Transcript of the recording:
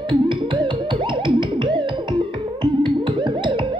(no speech)